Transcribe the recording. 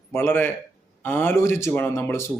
വളരെ ആലോചിച്ച് വേണം നമ്മൾ.